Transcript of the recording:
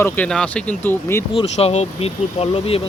সড়কে না আসে, কিন্তু মিরপুর সহ মিরপুর পল্লবী এবং